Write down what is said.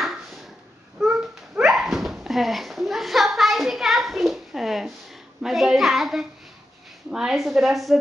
É. No sofá e ficar assim. É. Mas deitada. Aí, mas graças a